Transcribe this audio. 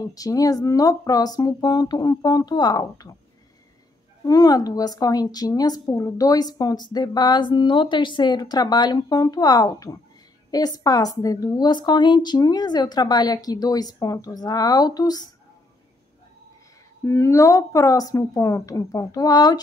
Correntinhas, no próximo ponto, um ponto alto. Uma, duas correntinhas, pulo dois pontos de base, no terceiro trabalho um ponto alto. Espaço de duas correntinhas, eu trabalho aqui dois pontos altos. No próximo ponto, um ponto alto.